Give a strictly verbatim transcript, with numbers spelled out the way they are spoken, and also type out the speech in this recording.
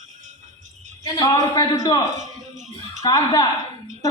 ಸಾವಿರ ರೂಪಾಯಿ ದುಡ್ಡು ಕಾಗದ.